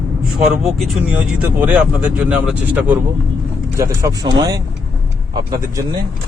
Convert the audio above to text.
সর্বকিছু নিয়োজিত করে আপনাদের জন্য আমরা চেষ্টা করব যাতে সব সময় আপনাদের জন্য।